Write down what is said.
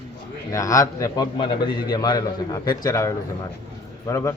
ને હાથ ને પગમાં ને બધી જગ્યાએ મારેલો છે. આ ફ્રેક્ચર આવેલું છે મારે, બરાબર.